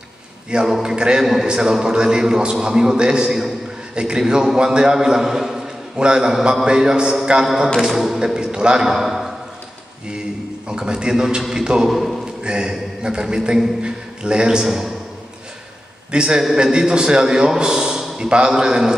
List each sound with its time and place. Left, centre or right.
0.5 s a man's voice: right
1.2 s a man's voice: centre
5.9 s a man's voice: centre
10.7 s a man's voice: centre
11.9 s a man's voice: centre
12.4 s a man's voice: right
16.1 s a man's voice: right